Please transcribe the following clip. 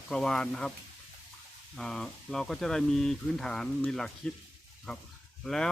กรวาลนะครับ เราก็จะได้มีพื้นฐานมีหลักคิดครับแล้ว